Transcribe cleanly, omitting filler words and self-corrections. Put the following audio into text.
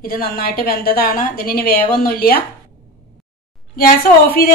ഇത് നന്നായിട്ട് വെന്തതാണ്. ഇതിനി വേവൊന്നുമില്ല. ഗ്യാസ് ഓഫ് ചെയ്ത്.